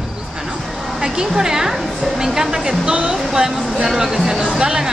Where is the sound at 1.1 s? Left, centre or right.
Centre.